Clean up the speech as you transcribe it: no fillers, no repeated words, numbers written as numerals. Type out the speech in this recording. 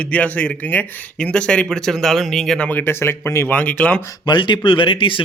வித்தியாசம் இருக்குங்க. இந்த saree பிடிச்சிருந்தாலும் நீங்கள் நம்மக்கிட்ட செலக்ட் பண்ணி வாங்கிக்கலாம். Multiple varieties.